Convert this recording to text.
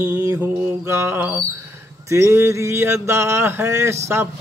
होगा। तेरी अदा है।